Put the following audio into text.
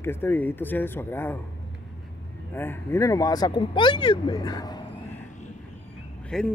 Que este videito sea de su agrado. Miren nomás, acompáñenme. Gente.